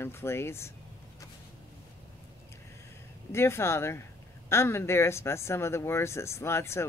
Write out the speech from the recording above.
Please. Dear Father, I'm embarrassed by some of the words that slide so